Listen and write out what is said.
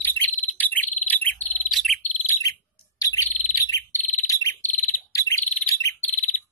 (no speech)